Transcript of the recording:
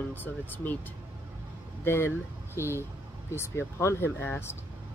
Of its meat. Then he, peace be upon him, asked,